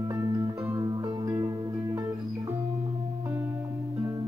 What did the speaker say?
(no speech)